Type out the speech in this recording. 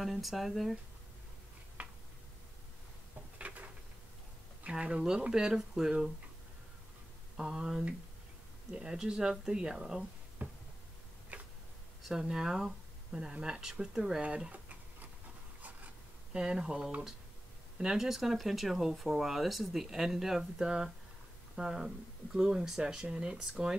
Inside there. Add a little bit of glue on the edges of the yellow. So now when I match with the red and hold, and I'm just going to pinch and hold for a while. This is the end of the gluing session. It's going